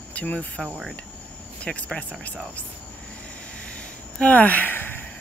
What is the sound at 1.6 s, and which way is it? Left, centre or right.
Speech, left.